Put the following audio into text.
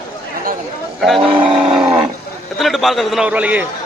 ரெண்டாவது. எத்தனை லிட்டர் பால் கறக்குதுண்ணா ஒரு வேலைக்கு?